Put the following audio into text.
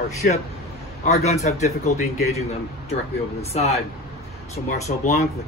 Our ship, our guns have difficulty engaging them directly over the side. So Marcel Blanc, the